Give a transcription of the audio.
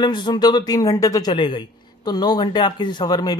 से सुनते हो तो 3 घंटे तो चले गई, तो 9 घंटे आप किसी सफर में।